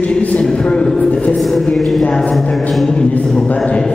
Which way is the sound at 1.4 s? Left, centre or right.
Centre.